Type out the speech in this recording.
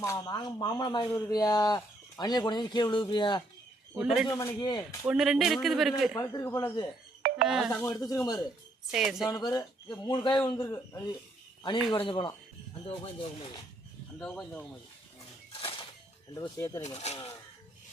மாம்பழம் வாங்கி கொடுக்குறியா? அணில் குடஞ்சி கீழே விழுகுறியா? ஒன்று ரெண்டு. மணிக்கு ஒன்று ரெண்டு இருக்குது பிறகு. பழுத்திருக்கு போல அது. தங்கம் எடுத்து வச்சிருக்க பாரு. சரி. இந்த ஒன்று பாரு, இது மூணு காய் விழுந்துருக்கு. அது அணில் குடஞ்ச பழம். அந்த பக்கம் இந்த பக்கம் அது, அந்த பக்கம் இந்த பக்கம் அது, ரெண்டு பேரும் சேர்த்து நிற்கிறோம்.